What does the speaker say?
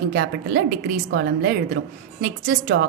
கேபிட்டலில் degrees காலமில் எழுதுகிறோம். Next stock.